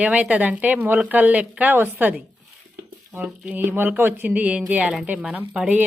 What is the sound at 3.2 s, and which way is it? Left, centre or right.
Speech, centre.